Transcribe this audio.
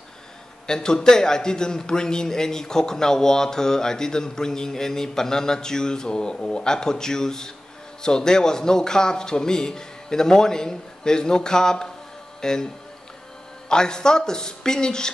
And today I didn't bring in any coconut water, I didn't bring in any banana juice or apple juice. So there was no carbs for me. In the morning, there's no carb. And I thought the spinach.